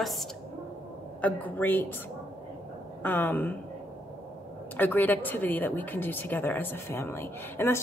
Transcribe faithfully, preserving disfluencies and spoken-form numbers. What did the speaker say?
Just a great, um, a great activity that we can do together as a family. And that's